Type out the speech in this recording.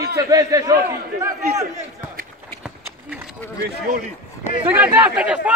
Iță, vezi de joc, Iță! Stânga, dreapta, de.